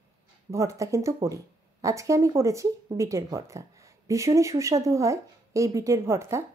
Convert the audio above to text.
ভর্তা কিন্তু করি। আজকে আমি করেছি বিটের ভর্তা। ভীষণই সুস্বাদু হয় এই বিটের ভর্তা।